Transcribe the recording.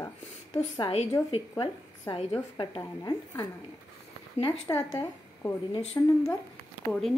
तो size of equal size of cation and anion. Next आता है coordination number.